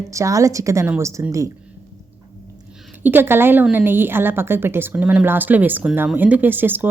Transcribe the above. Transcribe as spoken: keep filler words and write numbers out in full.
చాలా చిక్కదనం వస్తుంది. ఇక కళాయిలో ఉన్న నెయ్యి అలా పక్కకు పెట్టేసుకుని మనం లాస్ట్లో వేసుకుందాము. ఎందుకు వేస్ట్ చేసుకోవాలి?